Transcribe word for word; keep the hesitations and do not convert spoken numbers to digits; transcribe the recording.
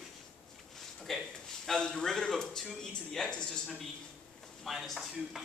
Okay, now the derivative of two e to the x is just gonna be minus two e.